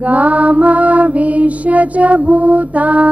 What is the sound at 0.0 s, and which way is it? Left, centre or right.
Mantra, right.